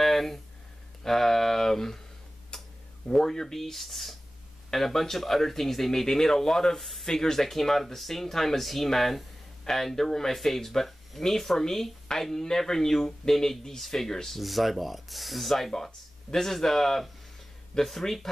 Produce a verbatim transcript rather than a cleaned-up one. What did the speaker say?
Um, Warrior Beasts, and a bunch of other things they made. They made a lot of figures that came out at the same time as He-Man, and they were my faves. But me, for me, I never knew they made these figures. Zybots. Zybots. This is the the three.